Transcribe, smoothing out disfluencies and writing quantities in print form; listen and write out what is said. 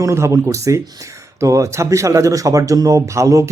অনুধাবন করছি। তো 26 সালটা যেন সবার জন্য ভালো।